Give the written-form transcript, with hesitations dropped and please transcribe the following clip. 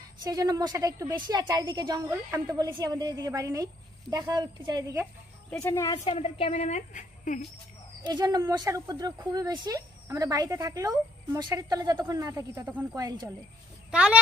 সেই জন্য মশাটা একটু বেশি। আর চারিদিকে জঙ্গল, আমি তো বলেছি আমাদের এদিকে বাড়ি নেই। দেখাও একটু চারিদিকে, পেছনে আছে আমাদের ক্যামেরাম্যান। এই জন্য মশার উপদ্রব খুবই বেশি। আমরা বাড়িতে থাকলেও মশারির তলে যতক্ষণ না থাকি ততক্ষণ কয়েল চলে। তাহলে।